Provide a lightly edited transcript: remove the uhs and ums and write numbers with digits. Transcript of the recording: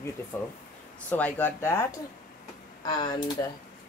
Beautiful. So I got that, and